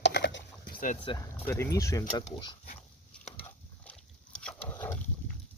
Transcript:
Все це перемішуємо також.